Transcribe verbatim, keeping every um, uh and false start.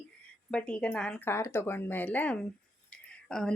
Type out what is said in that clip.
But ಈಗ ನಾನು car ತೊಗೊಂಡ್ಮೇಲೆ.